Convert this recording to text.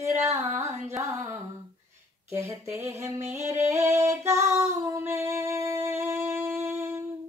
रांझा कहते हैं मेरे गांव में।